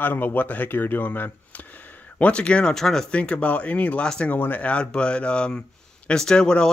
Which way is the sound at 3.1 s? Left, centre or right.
Left.